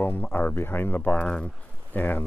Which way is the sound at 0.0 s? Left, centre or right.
Left.